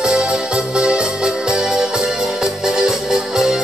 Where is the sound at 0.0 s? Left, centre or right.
Centre.